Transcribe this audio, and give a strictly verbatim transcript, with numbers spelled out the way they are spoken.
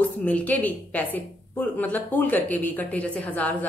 मिलके भी पैसे मतलब पूल करके भी इकट्ठे, जैसे हजार हजार।